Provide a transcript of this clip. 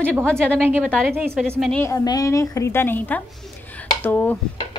मुझे बहुत ज़्यादा महंगे बता रहे थे, इस वजह से मैंने ख़रीदा नहीं था। तो।